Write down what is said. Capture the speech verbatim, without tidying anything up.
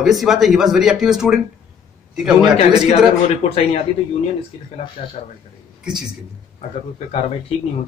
Obvious सी बात है, he was very active student, ठीक है, वो एक्टिविस्ट की तरह। अगर वो रिपोर्ट सही नहीं आती तो यूनियन इसके खिलाफ क्या कार्रवाई करेगी? किस चीज़ के लिए? अगर उस पर कार्रवाई ठीक नहीं होती।